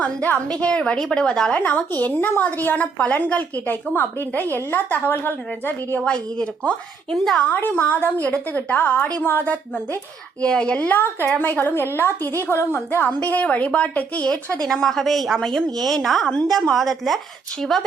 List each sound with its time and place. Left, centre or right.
0.0 s a woman's voice: centre
6.0 s a woman's voice: centre
7.1 s a woman's voice: centre
7.4 s a woman's voice: left
10.4 s a woman's voice: centre; by 13.1 s left
13.1 s a woman's voice: left
14.7 s a woman's voice: centre